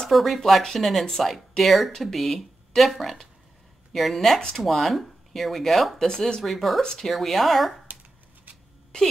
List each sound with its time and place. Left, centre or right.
0.1 s speech: centre
6.0 s speech: centre
6.4 s speech: centre
6.8 s speech: centre